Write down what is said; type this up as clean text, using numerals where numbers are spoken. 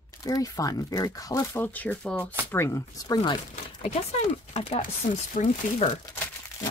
Very fun, very colorful, cheerful spring-like. I guess I've got some spring fever.